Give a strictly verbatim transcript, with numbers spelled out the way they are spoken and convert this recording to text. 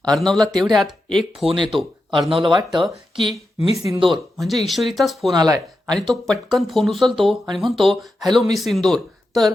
अर्णवला तेवढ्यात एक फोन येतो. अर्णवला वाटतं की मिस इंदोर म्हणजे ईश्वरीचाच फोन आलाय आणि तो पटकन फोन उचलतो आणि म्हणतो, हॅलो मिस इंदोर. तर.